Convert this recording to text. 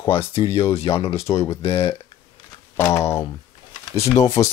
Quad Studios, y'all know the story with that. This is known for.